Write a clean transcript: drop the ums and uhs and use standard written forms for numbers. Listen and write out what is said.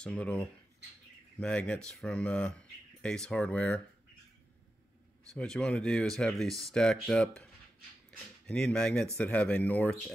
Some little magnets from Ace Hardware. So what you want to do is have these stacked up. You need magnets that have a north